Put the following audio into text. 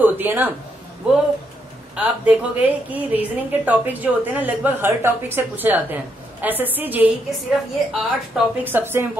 होती है ना, वो आप देखोगे कि रीजनिंग के टॉपिक्स जो होते हैं ना, लगभग हर टॉपिक से पूछे जाते हैं। एसएससी जेई के सिर्फ ये 8 टॉपिक सबसे।